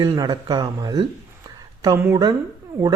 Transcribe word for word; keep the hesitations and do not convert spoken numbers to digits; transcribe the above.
நடக்காமல் தம்முடன்.